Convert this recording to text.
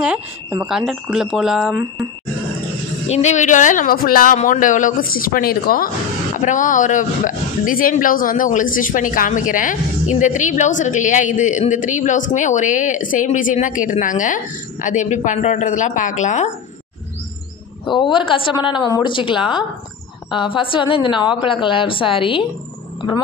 நம்ம கண்டக்ட்குள்ளே போகலாம். இந்த வீடியோவில் நம்ம ஃபுல்லாக அமௌண்ட் எவ்வளோக்கு ஸ்டிச் பண்ணியிருக்கோம், அப்புறமா ஒரு டிசைன் ப்ளவுஸ் வந்து உங்களுக்கு ஸ்டிச் பண்ணி காமிக்கிறேன். இந்த 3 ப்ளவுஸ் இருக்கு இல்லையா, இந்த 3 ப்ளவுஸ்க்குமே ஒரே சேம் டிசைன் தான் கேட்டிருந்தாங்க. அது எப்படி பண்ணுறோன்றதெல்லாம் பார்க்கலாம். ஒவ்வொரு கஸ்டமராக நம்ம முடிச்சுக்கலாம். ஃபஸ்ட்டு வந்து இந்த நவாப்பழ கலர் சாரீ, அப்புறமா.